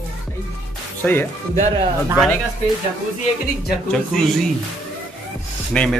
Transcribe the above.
सही है। उधर नहाने का स्पेस जकूजी है कि नहीं? जकूजी नहीं, मेरे।